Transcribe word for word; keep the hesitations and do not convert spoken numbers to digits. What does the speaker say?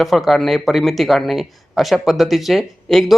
क्षेत्रफळ काढणे, परिमिती काढणे अशा पद्धतीचे एक दोन.